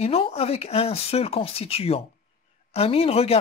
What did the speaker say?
Et non avec un seul constituant. Amine.